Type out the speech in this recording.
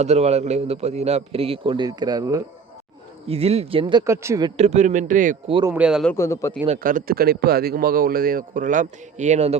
ஆதரவாளர்களை வந்து பார்த்திங்கன்னா பெருகி கொண்டிருக்கிறார்கள். இதில் எந்த கட்சி வெற்றி பெறும் என்று கூற முடியாத அளவுக்கு வந்து பார்த்திங்கன்னா கருத்து கணிப்பு அதிகமாக உள்ளது என கூறலாம். ஏன் வந்து.